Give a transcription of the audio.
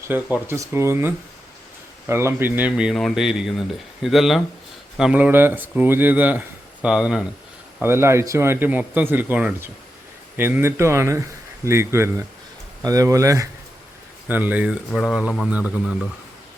പക്ഷേ കുറച്ച് സ്ക്രൂന്ന് വെള്ളം പിന്നെയും വീണുകൊണ്ടേ ഇരിക്കുന്നുണ്ട്. ഇതെല്ലാം നമ്മളിവിടെ സ്ക്രൂ ചെയ്ത സാധനമാണ്. അതെല്ലാം അഴിച്ചു മാറ്റി മൊത്തം സിലിക്കോൺ അടിച്ചു, എന്നിട്ടുമാണ് ലീക്ക് വരുന്നത്. അതേപോലെ അല്ലേ ഇവിടെ വെള്ളം വന്ന് കിടക്കുന്നുണ്ടോ.